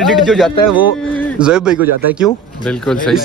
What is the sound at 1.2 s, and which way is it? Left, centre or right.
Speech, centre.